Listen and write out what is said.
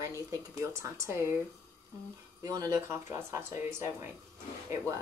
When you think of your tattoo, we want to look after our tattoos, don't we? It works.